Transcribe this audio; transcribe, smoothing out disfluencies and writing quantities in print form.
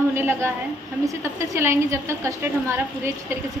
होने लगा है। हम इसे तब तक चलाएंगे जब तक कस्टर्ड हमारा पूरे अच्छे तरीके से।